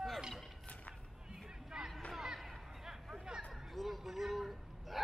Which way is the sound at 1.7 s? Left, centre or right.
Centre.